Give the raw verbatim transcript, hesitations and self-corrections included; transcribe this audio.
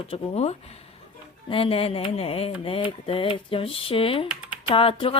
어쩌고. 네네네네 네 네 연습실. 자, 들어가.